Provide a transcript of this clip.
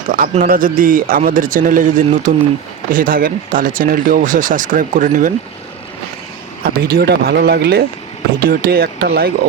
তো আপনারা যদি আমাদের চ্যানেলে যদি নতুন এসে থাকেন তাহলে চ্যানেলটি অবশ্যই সাবস্ক্রাইব করে নেবেন। আর ভিডিওটা ভালো লাগলে ভিডিওতে একটা লাইক।